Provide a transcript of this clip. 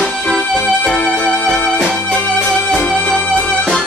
(no speech)